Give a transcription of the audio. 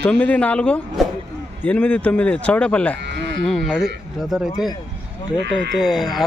9489 చౌడేపల్లె. అది బ్రదర్ అయితే రేట్ అయితే.